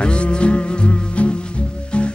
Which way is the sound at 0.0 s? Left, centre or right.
Left.